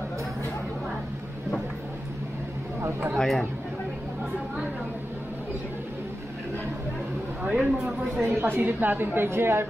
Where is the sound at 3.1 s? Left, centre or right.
Centre.